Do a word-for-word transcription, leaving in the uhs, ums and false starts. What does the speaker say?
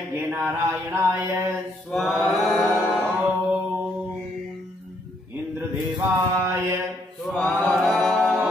नारायणाय स्वाहा। ओम इंद्रदेवाय स्वाहा।